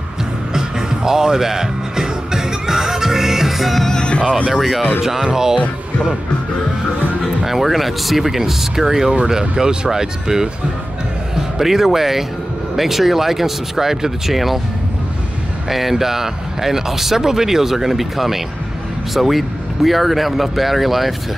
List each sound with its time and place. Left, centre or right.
0.5 s music: centre
4.0 s music: left
4.5 s speech: centre
7.4 s speech: centre
11.5 s speech: centre
15.7 s speech: centre